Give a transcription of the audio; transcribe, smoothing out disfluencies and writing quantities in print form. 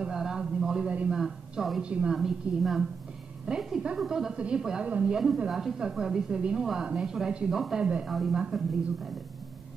Raznim Oliverima, Čolićima, Mikijima. Reci, kako to da se nije pojavila ni jedna pevačica koja bi se vinula, neću reći do tebe, ali makar blizu tebe?